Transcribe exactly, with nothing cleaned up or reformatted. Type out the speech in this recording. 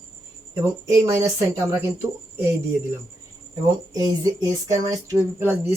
এবং এই মাইনাস সাইনটা আমরা কিন্তু এই দিয়ে দিলাম এবং এই যে A square minus two A B plus B.